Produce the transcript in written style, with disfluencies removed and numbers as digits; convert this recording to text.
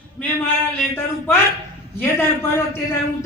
મેં મારા લેટર ઉપર જે દર પડ્યો તે દર હું.